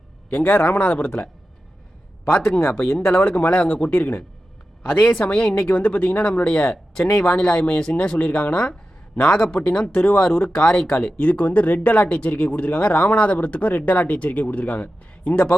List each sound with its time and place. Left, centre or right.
0.3 s speech: centre
2.2 s speech: left
3.1 s speech: centre